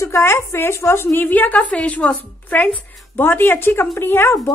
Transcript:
चुका है face wash, Nivea का face wash. Friends बहुत ही अच्छी कंपनी है और।